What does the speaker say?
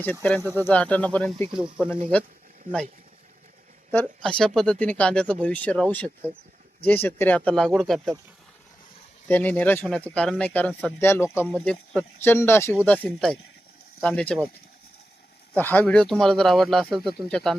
शेतकऱ्यांचं तर 10 टनापर्यंत देखील उत्पन्न निघत नाही. तर अशा पद्धतीने कांद्याचं भविष्य राहू शकतं. जे शेतकरी आता लागवड करतात त्यांनी निराश होण्याचं कारण नाही, कारण सध्या लोकांमध्ये प्रचंड अशी उदासीनता आहे कांद्याच्या बाबतीत. तर हा व्हिडिओ तुम्हाला जर आवडला असेल तर तुमच्या कांदा.